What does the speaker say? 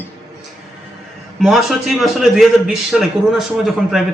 মহাসচিব আসলে 2020 সালে করোনার সময় যখন প্রাইভেট